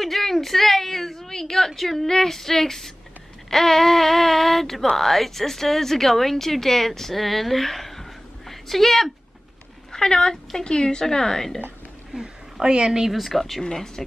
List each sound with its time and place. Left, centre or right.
0.0 s a sound: centre
1.8 s speech: centre
9.9 s speech: left
12.1 s a woman's voice: centre
13.1 s speech: centre
13.6 s speech: centre